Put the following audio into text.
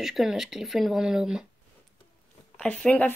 Sekunder, jeg skal lige finde, hvor man åbner. I think I.